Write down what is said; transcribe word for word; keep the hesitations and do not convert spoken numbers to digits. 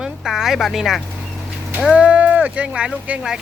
มึงตายบัดนี้นะ เออเก่งหลายลูกเก่งหลาย.